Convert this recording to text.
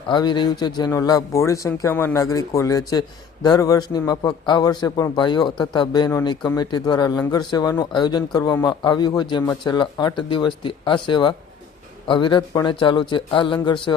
આવી રહ્યું છે, જેનો લાભ બહોળી સંખ્યામાં નાગરિકો લે છે. દર વર્ષની માફક આ વર્ષે પણ ભાઈઓ તથા બહેનોની કમિટી દ્વારા લંગર સેવાનું આયોજન કરવામાં આવ્યું હોય, જેમાં છેલ્લા 8 દિવસથી આ સેવા અવિરતપણે ચાલુ છે. આ લંગર સેવા.